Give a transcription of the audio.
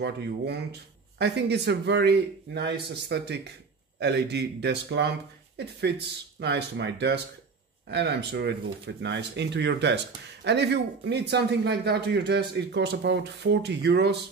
What do you want? I think it's a very nice aesthetic LED desk lamp. It fits nice to my desk, and I'm sure it will fit nice into your desk. And if you need something like that to your desk, it costs about 40 euros.